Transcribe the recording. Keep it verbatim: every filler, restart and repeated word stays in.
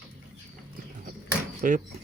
ปึ๊บ